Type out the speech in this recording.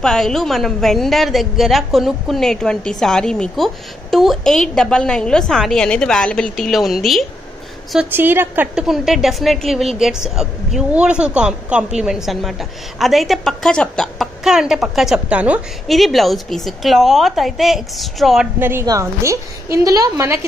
రూపాయలు మనం వెండర్ దగ్గర కొనుక్కునేటువంటి సారీ మీకు 2899లో సారీ అనేది అవైలబిలిటీలో ఉంది. సో చీర కట్టుకుంటే definitely will gets beautiful compliments అనమాట. అదైతే పక్కా చెప్తా, పక్కా అంటే పక్కా చెప్తాను. ఇది blouse piece, cloth అయితే ఎక్స్ట్రాడినరీగా ఉంది. ఇందులో మనకి.